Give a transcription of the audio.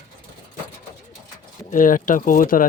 এই একটা কবুতর।